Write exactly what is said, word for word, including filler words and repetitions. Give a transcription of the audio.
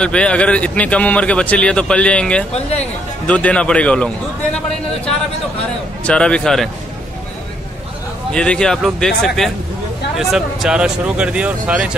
पे अगर इतनी कम उम्र के बच्चे लिए तो पल जाएंगे, पल जाएंगे, दूध देना पड़ेगा उन लोगों को, दूध देना पड़ेगा, तो चारा भी तो खा रहे हो, चारा भी खा रहे हैं। ये देखिए आप लोग देख सकते हैं, ये सब चारा शुरू कर दिए और खा रहे हैं।